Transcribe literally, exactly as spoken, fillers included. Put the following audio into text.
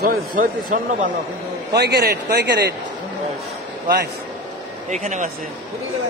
ছয়টি স্বর্ণ ভালো, কিন্তু কয় ক্যারেট? কয় ক্যারেট? বাইশ। এখানে আছে।